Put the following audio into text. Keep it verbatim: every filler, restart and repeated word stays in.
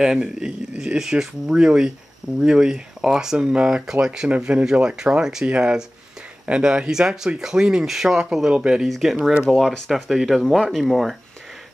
And it's just really, really awesome uh, collection of vintage electronics he has. And uh, he's actually cleaning shop a little bit. He's getting rid of a lot of stuff that he doesn't want anymore.